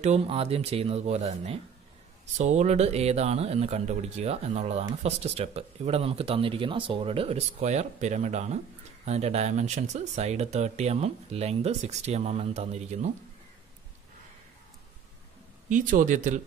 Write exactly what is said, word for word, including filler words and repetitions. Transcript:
ഏറ്റവും ആദ്യം ചെയ്യുന്നത് പോലെ തന്നെ സോളിഡ് ഏതാണ് എന്ന് കണ്ടുപിടിക്കുക എന്നുള്ളതാണ് ഫസ്റ്റ് സ്റ്റെപ്പ്. ഇവിടെ നമുക്ക് തന്നിരിക്കുന്ന സോളിഡ് ഒരു സ്ക്വയർ പിരമിഡാണ്. അതിന്റെ dimensions side thirty M M, length sixty M M എന്ന് തന്നിരിക്കുന്നു. ഈ ചോദ്യത്തിൽ.